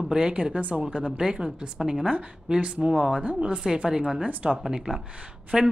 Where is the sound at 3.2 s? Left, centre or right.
Right.